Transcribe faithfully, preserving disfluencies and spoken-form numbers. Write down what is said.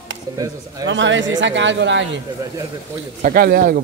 Son de esos. Vamos a ver si saca algo la Angie. Sacale algo.